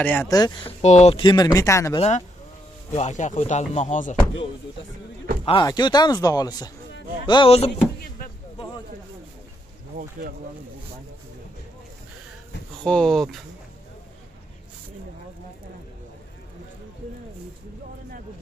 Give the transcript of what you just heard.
Varianti. Xo'p, temir metani bilan. Yo'q, aka, o'talman hozir. Yo'q, o'zi o'tasizmi? Ha, aka, o'tamiz xudo xolisa. Va o'zi Xo'p.